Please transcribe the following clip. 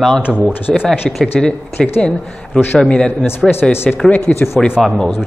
Amount of water. So if I actually clicked in, it will show me that an espresso is set correctly to 45 mils, which